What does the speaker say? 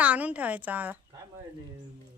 आणून ठेवायचा. काय माहिती.